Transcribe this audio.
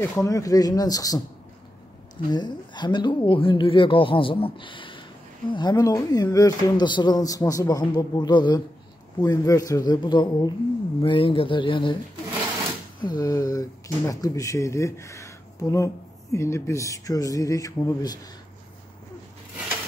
Ekonomik rejimdən çıxsın. Həmin o hündürlüyə qalxan zaman. Həmin o invertorun da sıradan çıxması, baxın, bu buradadır. Bu invertordur. Bu da o müəyyən qədər, yəni qiymətli bir şeydir. Bunu indi biz gözləyirik. Bunu biz